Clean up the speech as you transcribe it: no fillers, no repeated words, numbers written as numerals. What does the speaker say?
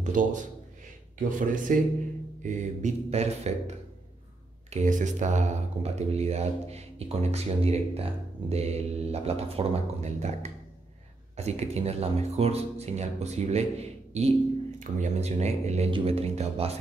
2, que ofrece BitPerfect, que es esta compatibilidad y conexión directa de la plataforma con el DAC. Así que tienes la mejor señal posible y, como ya mencioné, el LG V30 base.